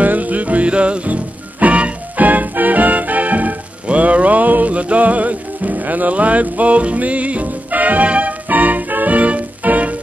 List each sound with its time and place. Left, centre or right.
0.0 s music: right